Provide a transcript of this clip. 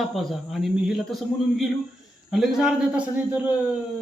सापाचा. आणि मी हिला तसं म्हणून गेलो आणि लगेच अर्ध्या तासाने तर.